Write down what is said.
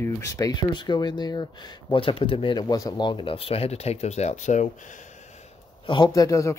Spacers go in there. Once I put them in, it wasn't long enough, so I had to take those out. So I hope that does okay.